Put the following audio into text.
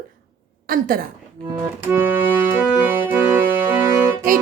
Antara.